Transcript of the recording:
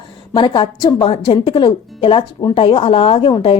మనకు అచ్చం జంతికలు ఎలా ఉంటాయో అలాగే ఉంటాయి.